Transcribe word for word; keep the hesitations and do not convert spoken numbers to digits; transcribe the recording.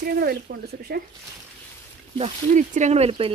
ഇച്ചിരി കൂടെ വലുപ്പമുണ്ട് സുരേഷേ. ഇതാ ഇതിന് ഇച്ചിരി കൂടെ വലുപ്പമില്ല.